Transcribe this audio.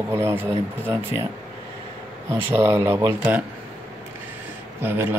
Poco le vamos a dar importancia. Vamos a dar la vuelta para ver la.